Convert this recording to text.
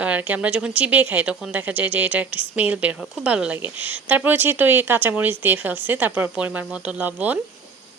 আর কি আমরা যখন চিবিয়ে খাই তখন দেখা যায় যে এটা একটা স্মেল বের হয়, খুব ভালো লাগে। তারপর হচ্ছে তো এই কাঁচামরিচ দিয়ে ফেলছি, তারপর পরিমাণ মতো লবণ।